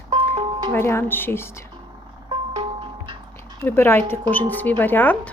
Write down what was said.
Варіант 6. Вибирайте кожен свій варіант.